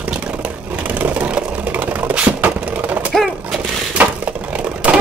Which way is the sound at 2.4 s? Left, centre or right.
Right.